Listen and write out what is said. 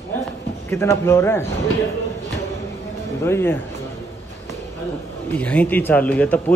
कितना फ्लोर है? दो ही है। यहीं थी चालू है तो।